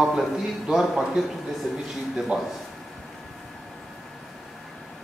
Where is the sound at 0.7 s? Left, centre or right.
Centre.